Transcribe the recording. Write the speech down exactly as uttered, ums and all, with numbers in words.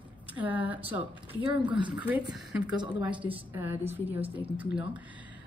Uh, so here I'm going to quit because otherwise this, uh, this video is taking too long.